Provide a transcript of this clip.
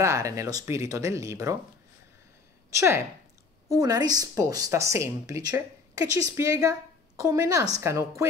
Nello spirito del libro, c'è una risposta semplice che ci spiega come nascano.